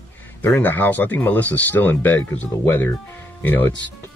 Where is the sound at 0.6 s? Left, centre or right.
Left.